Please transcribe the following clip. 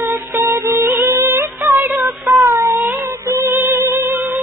तेरी तड़पाएगी।